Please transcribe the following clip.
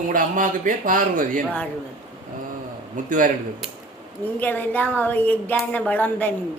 உங்களோட அம்மாவுக்கு பேர் பார்வதி என்ன? பார்வதி. முத்துவார். நீங்கள் எல்லாம் அவ எஜான வளர்ந்த நீங்க.